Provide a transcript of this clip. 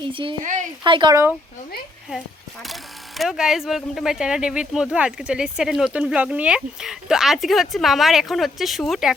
এই যে হাই করো। হ্যাঁ, Hello guys, welcome to my channel David Madhu. আজকে চলে এসেছি একটা নতুন ব্লগ নিয়ে। তো আজকে হচ্ছে মামার এখন হচ্ছে শ্যুট।